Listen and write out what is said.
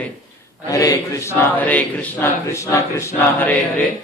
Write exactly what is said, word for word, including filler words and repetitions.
Hare Krishna Hare Krishna Krishna Krishna Hare Hare.